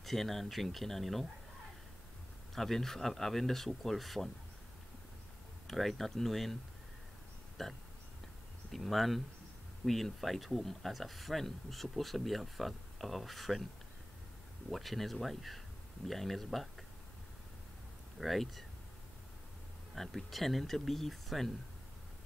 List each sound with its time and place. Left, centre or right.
0.0 s speech: centre
2.5 s speech: centre
5.7 s speech: centre
7.6 s speech: centre
14.7 s speech: centre
18.2 s speech: centre
20.0 s speech: centre